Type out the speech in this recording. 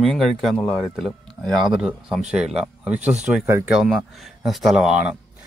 മീൻ കഴിക്കുക എന്നുള്ള കാര്യത്തിൽ യാതൊരു സംശയമില്ല. വിശ്വസിച്ച് പോയി കഴിക്കാവുന്ന സ്ഥലമാണ്.